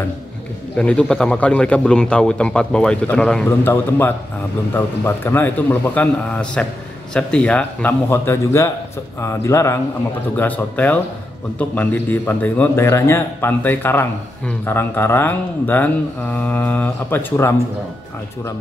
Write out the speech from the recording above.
Dan itu pertama kali mereka belum tahu tempat bahwa itu terlarang. Belum tahu tempat, belum tahu tempat karena itu merupakan safety ya. Tamu hotel juga dilarang sama petugas hotel untuk mandi di pantai itu. Daerahnya Pantai Karang, Karang-Karang dan curam. Curam.